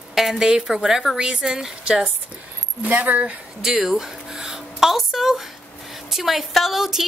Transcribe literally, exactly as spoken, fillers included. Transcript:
And they, for whatever reason, just never do. Also, to my fellow